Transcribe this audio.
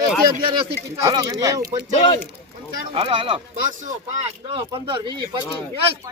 80, 11, 80, 85, 90, 95, 95. હાલો હાલો. 1200, 5, 10, 15, 20, 25, 20.